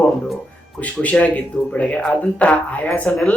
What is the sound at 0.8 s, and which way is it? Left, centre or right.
Speech, left.